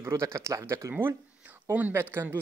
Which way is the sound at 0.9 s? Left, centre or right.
Right.